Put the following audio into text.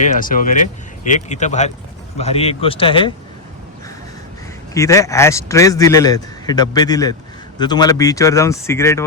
असे वगैरे. एक इथं भारी भारी एक गोष्ट आहे की इथे ॲश ट्रेस दिलेले आहेत, हे डब्बे दिले आहेत. जर तुम्हाला बीचवर जाऊन सिगरेट.